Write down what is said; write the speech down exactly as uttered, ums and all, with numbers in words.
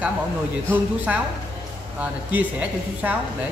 Cả mọi người về thương chú Sáu, à, chia sẻ cho chú Sáu để.